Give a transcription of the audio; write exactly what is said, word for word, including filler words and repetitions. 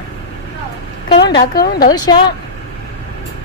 Cái con đã cái con đỡ sao?